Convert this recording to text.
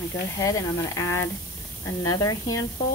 I go ahead and I'm going to add another handful.